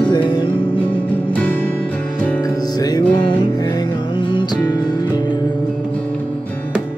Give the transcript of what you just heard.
Them, 'cause they won't hang on to you.